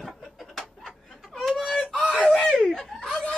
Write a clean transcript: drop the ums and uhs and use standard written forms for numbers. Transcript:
Oh my, Irie! I got